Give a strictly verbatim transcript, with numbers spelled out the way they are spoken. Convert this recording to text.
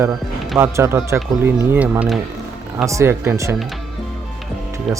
বাচ্চা টাচ্চা কুলি নিয়ে মানে আছে এক টেনশনে, ঠিক আছে।